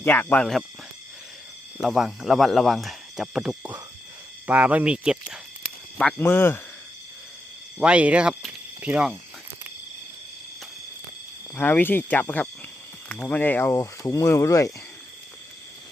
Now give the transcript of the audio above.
ยากมากเลยครับ ระวังระมัดระวังจับปลาดุก ปลาไม่มีเกล็ด ปักมือ ไว้นะครับ พี่น้อง หาวิธีจับครับ ผมไม่ได้เอาถุงมือมาด้วย